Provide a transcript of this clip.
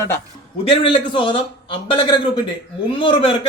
കേട്ടാ. പുതിയ വീഡിയോയിലേക്ക് സ്വാഗതം. അമ്പലക്കര ഗ്രൂപ്പിന്റെ 300 പേർക്ക്.